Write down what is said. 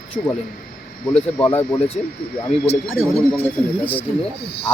কিছু বলেননি, বলেছেন, আমি বলেছি তৃণমূল কংগ্রেসের নেতাদেরকে নিয়ে।